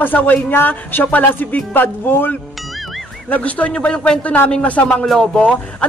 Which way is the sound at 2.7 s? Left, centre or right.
Centre.